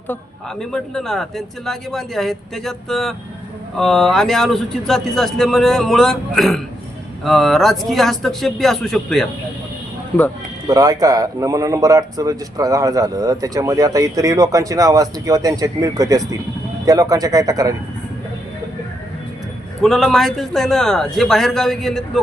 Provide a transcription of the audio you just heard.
आम्ही म्हटलं ना, त्यांचे लागेबांधे आहेत. त्याच्यात आम्ही अनुसूचित जातीचं असल्यामुळे राजकीय हस्तक्षेप बी असू शकतो यात. बरं ऐका, नमुना नंबर 8चं रजिस्टर गहाळ झालं, त्याच्यामध्ये आता इतरही लोकांची नावं असतील किंवा त्यांच्यात मिळकती असतील, त्या लोकांच्या काय तक्रारी? कुणाला माहितच नाही ना, जे बाहेर गावी गेलेत लोक.